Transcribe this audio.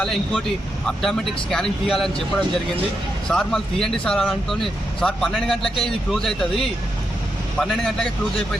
ఇంకోటి అబ్డామెటిక్ స్కానింగ్ తీయాలని చెప్పడం జరిగింది. సార్ మళ్ళీ తీయండి సార్ అని అనుకుని, సార్ 12 గంటలకే ఇది క్లోజ్ అవుతుంది, 12 గంటలకే క్లోజ్ అయిపోతుంది.